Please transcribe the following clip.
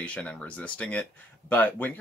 And resisting it. But when